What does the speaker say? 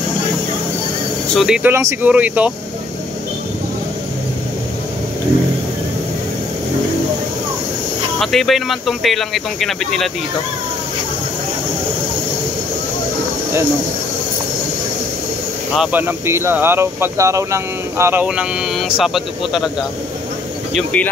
So dito lang siguro ito. Matibay naman tong telang itong kinabit nila dito. Ayan o. Haba ng pila. Pag araw ng Sabado po talaga. Yung pila.